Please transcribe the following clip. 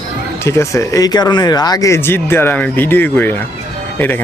ঠিক আছে, এই কারণে রাগে জিদ দেওয়ার আমি ভিডিও করি না। এই দেখেন।